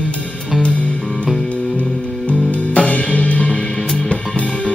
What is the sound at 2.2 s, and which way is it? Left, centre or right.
Music, left.